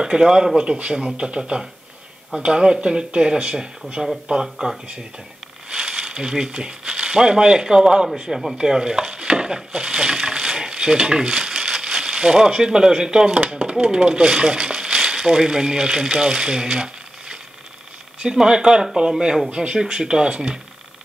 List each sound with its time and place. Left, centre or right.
0.0 s speech: centre
4.0 s speech: centre
4.3 s speech: centre
5.7 s speech: centre
8.3 s speech: centre
8.5 s stir: centre
9.8 s speech: centre
19.5 s speech: right